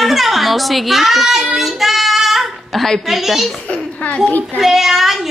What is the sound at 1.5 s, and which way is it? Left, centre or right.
Child singing, centre.